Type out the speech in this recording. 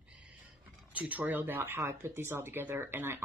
tutorial about how I put these all together, and I